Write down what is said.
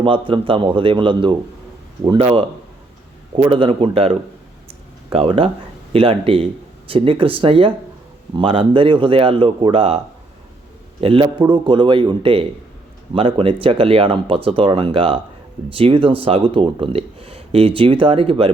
మాత్రం తమ హృదయములందు ఉండకూడదనుకుంటారు. కావున ఇలాంటి చిన్ని కృష్ణయ్య మనందరి హృదయాల్లో కూడా ఎల్లప్పుడూ కొలువై ఉంటే మనకు నిత్య కళ్యాణం పచ్చతోరణంగా జీవితం సాగుతూ ఉంటుంది. ఈ జీవితానికి.